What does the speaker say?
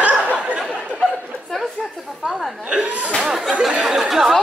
Zelfs geit ze vervalle, hè? Jao.